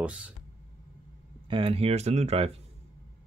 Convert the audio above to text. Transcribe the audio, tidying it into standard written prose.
And here's the new drive.